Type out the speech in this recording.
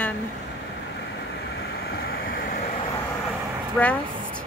Rest.